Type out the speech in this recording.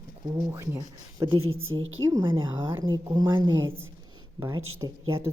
Кухня. Подивіться, який в мене гарний куманець. Бачите, я тут.